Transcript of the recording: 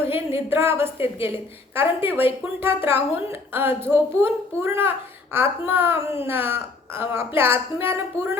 हे निद्रावस्थेत गेलेत, कारण ते वैकुंठात राहून झोपून पूर्ण आत्मा आपल्या आत्म्यानं पूर्ण.